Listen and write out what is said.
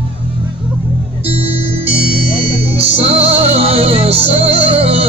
(no speech)